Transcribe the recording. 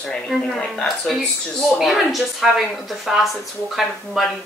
Or anything like that. So it's just well, even just having the facets will kind of muddy